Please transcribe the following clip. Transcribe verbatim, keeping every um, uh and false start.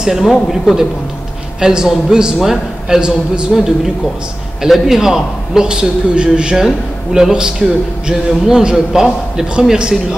Essentiellement glucodépendantes. Elles ont besoin, elles ont besoin de glucose. على بها lorsque je jeûne ولا lorsque je ne mange pas, les premières cellules.